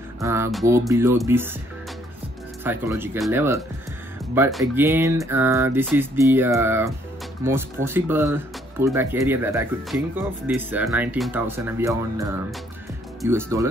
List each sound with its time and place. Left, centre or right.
0.2 s speech: centre
2.6 s speech: centre